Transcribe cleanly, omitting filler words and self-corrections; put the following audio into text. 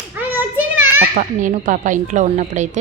నేను పాప ఇంట్లో ఉన్నప్పుడైతే.